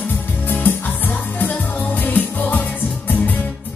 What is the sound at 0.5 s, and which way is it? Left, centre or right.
Music, left.